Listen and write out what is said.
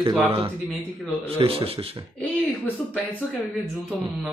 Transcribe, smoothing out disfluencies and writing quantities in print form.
Abituato, ti dimentichi. Sì. E questo pezzo che avevi aggiunto una